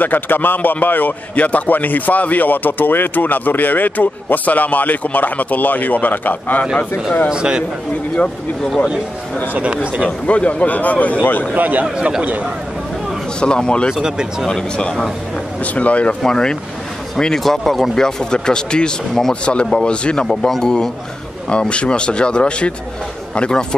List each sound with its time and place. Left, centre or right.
0.0 s a man's voice: left
7.2 s a man's voice: centre
9.5 s speech: right
10.2 s a man's voice: left
11.5 s a man's voice: right
13.4 s speech: centre
13.9 s a man's voice: centre
15.6 s speech: left
16.3 s speech: centre
17.4 s speech: centre; by 20.2 s left
20.2 s speech: centre
21.5 s speech: left